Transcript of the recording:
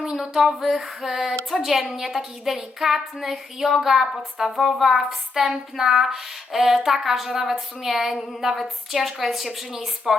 Minutowych codziennie, takich delikatnych, joga podstawowa, wstępna, taka, że nawet w sumie nawet ciężko jest się przy niej spocić.